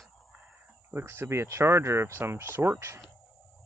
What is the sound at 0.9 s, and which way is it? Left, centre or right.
Speech, right.